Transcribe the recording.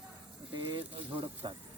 ते झोडपतात.